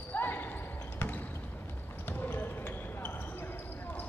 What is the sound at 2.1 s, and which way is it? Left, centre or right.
Basketball bounce, left.